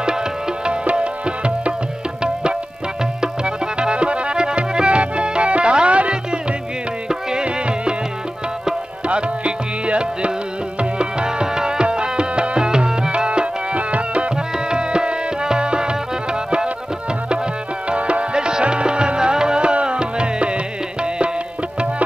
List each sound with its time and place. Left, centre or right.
0.0 s music: centre
0.8 s tabla: right
3.2 s music: right
7.1 s music: centre
7.4 s music: right
9.0 s music: right
14.3 s tabla: right
17.8 s music: right